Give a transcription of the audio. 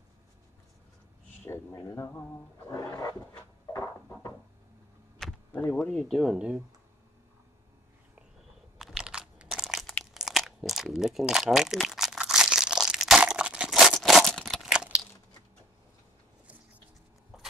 Shake me long time. Buddy, what are you doing, dude? Just licking the carpet?